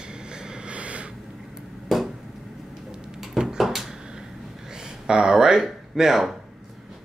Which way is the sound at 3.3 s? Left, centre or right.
Centre.